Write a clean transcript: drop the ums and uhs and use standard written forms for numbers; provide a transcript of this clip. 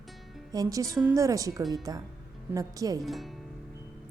यांची सुंदर अशी कविता नक्की ऐका.